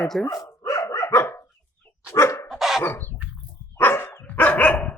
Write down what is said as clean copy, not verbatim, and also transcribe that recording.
Te.